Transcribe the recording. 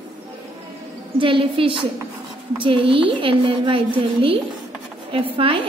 Jellyfish, JELLY jelly, FI.